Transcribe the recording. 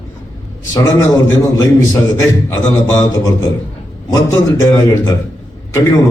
Sudden ಆಗಿ ಅವ್ರದ್ದು ಏನೋ ಲೈನ್ ಮಿಸ್ ಆಗುತ್ತೆ, ಅದೆಲ್ಲ ಬಾ ಅಂತ ಬರ್ತಾರೆ. ಮತ್ತೊಂದು ಡೈಲಾಗ್ ಹೇಳ್ತಾರೆ, ಕಂಟಿನ್ಯೂ.